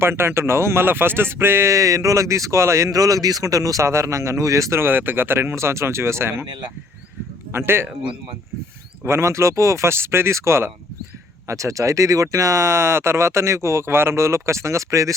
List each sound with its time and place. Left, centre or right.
0.0 s speech: right
1.7 s speech: right
3.8 s speech: right
4.8 s speech: right
7.5 s speech: right
9.0 s speech: right